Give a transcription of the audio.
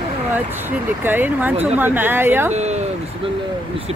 هادشي اللي كاين وأنتم معايا. بالنسبة.